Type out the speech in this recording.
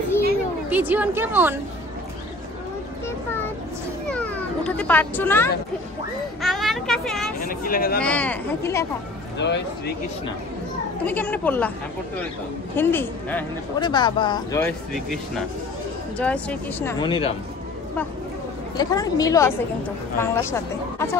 Pigeon কেমন? উঠাতে পারছো না? আমার কাছে এখানে কি লেখা জানো? হ্যাঁ হ্যাঁ, কি লেখা? জয় শ্রীকৃষ্ণ। তুমি কেমনে পড়লা? হ্যাঁ, পড়তে পারি তো। হিন্দি? হ্যাঁ, হিন্দি। ওরে বাবা। জয় শ্রীকৃষ্ণ। জয় শ্রীকৃষ্ণ। মনিরাম। বাহ, লেখার অনেক মিলও আছে কিন্তু বাংলার সাথে। আচ্ছা।